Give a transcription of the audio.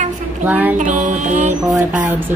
1, 2, 3, 4, 5, 6.